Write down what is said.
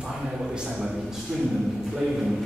Find out what they sound like. We can string them, we can play them, we